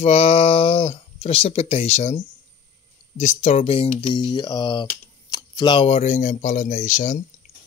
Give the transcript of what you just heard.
Precipitation disturbing the flowering and pollination.